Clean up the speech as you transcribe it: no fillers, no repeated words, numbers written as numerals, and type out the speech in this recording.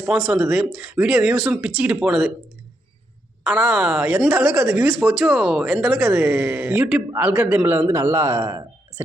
Response வந்தது. Video வியூஸும் பிச்சுக்கிட்டு போனது. ஆனால் எந்த அளவுக்கு அது வியூஸ் போச்சோ, எந்த அளவுக்கு அது யூடியூப் அல்காரிதமில் வந்து நல்லா.